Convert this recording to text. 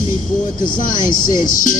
Me, boy, 'cause I ain't said shit.